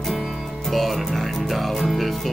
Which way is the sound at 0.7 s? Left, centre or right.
Centre.